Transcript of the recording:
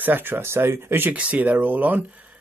So as you can see, they're all on.